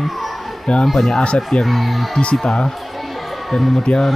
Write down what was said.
Dan banyak aset yang disita dan kemudian.